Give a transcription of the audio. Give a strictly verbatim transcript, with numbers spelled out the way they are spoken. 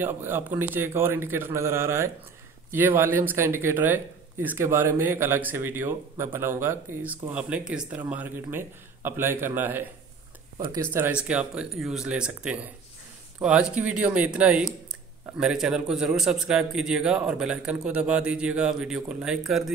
आपको नीचे एक और इंडिकेटर नज़र आ रहा है, ये वॉल्यूम्स का इंडिकेटर है। इसके बारे में एक अलग से वीडियो मैं बनाऊंगा कि इसको आपने किस तरह मार्केट में अप्लाई करना है और किस तरह इसके आप यूज़ ले सकते हैं। तो आज की वीडियो में इतना ही। मेरे चैनल को ज़रूर सब्सक्राइब कीजिएगा और बेल आइकन को दबा दीजिएगा, वीडियो को लाइक कर दीजिएगा।